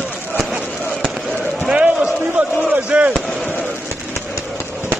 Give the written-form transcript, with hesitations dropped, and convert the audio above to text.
Ne, evo snimat Buraz, ej!